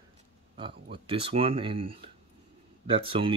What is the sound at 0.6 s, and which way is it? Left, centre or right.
Speech, centre.